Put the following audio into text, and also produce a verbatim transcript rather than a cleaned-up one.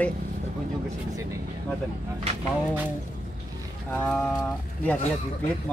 Berkunjung ke sini. Sini ya. Ngoten. Mau uh, lihat-lihat bibit.